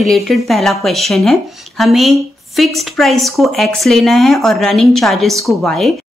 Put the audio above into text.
Related पहला question है, हमें फिक्स्ड प्राइस को x लेना है और रनिंग चार्जेस को y।